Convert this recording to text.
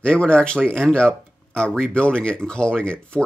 They would actually end up rebuilding it and calling it Fort